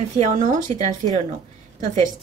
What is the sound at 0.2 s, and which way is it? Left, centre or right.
Speech, right.